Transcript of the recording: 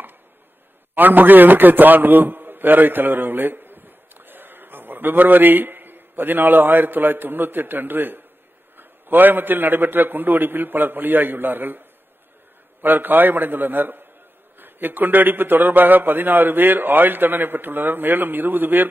மாண்புமிகு எதிர்க்கட்சி மாண்புமிகு பேரவைத் தலைவர் அவர்களே, பிப்ரவரி 14, 1998 அன்று கோயம்புத்தூரில் நடைபெற்ற குண்டுவெடிப்பில் பலர் பலியாகியுள்ளார்கள், பலர் காயமடைந்துள்ளனர். இக்குண்டுவெடிப்பு தொடர்பாக 16 பேர் ஆயுள் தண்டனை பெற்றுள்ளனர். மேலும் 20 பேர்.